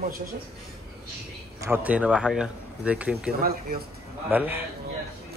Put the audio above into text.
نحط هنا بقى حاجة زي كريم كده. ملح يا اسطى. ملح.